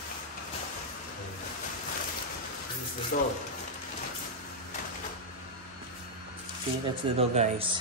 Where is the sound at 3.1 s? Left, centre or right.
Left.